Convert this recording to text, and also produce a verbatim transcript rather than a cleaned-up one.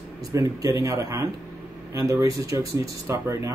It's been getting out of hand, and the racist jokes need to stop right now.